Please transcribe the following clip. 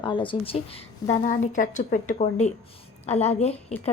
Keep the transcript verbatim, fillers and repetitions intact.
ఆలోచించి ధనాన్ని ఖర్చు పెట్టుకోండి. అలాగే ఇక్కడ.